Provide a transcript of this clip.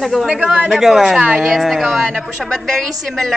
Nagawa na po siya. Nagawa na. Yes, nagawa na po siya. But very similar.